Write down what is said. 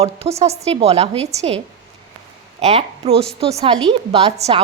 অর্থশাস্ত্রে বলা হয়েছে, এক প্রস্থশালী বা।